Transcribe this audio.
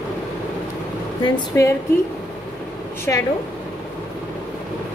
Then sphere की shadow.